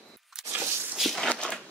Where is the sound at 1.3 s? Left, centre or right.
Left.